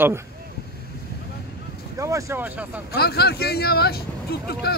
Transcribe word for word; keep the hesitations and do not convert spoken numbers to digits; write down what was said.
Abi. Yavaş yavaş Hasan. Kalkarken yavaş, tuttuktan